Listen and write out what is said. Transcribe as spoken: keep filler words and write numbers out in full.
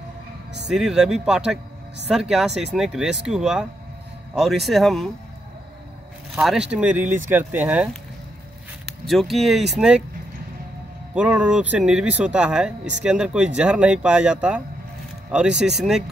श्री रवि पाठक sir के यहाँ से स्नेक रेस्क्यू हुआ और इसे हम फॉरेस्ट में रिलीज करते हैं, जो कि ये स्नेक पूर्ण रूप से निर्विष होता है, इसके अंदर कोई जहर नहीं पाया जाता। और इस स्नेक।